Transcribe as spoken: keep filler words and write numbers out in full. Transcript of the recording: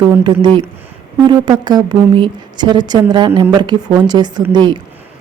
ఉంటుంది. మరోపక్క భూమి శరత్చంద్ర నెంబర్కి ఫోన్ చేస్తుంది.